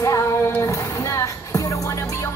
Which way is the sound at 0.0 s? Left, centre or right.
Left.